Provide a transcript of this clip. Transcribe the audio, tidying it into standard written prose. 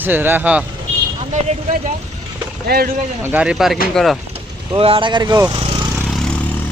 রাখো, গাড়ি পার্কিং করো। তো আড়া গাড়ি গো।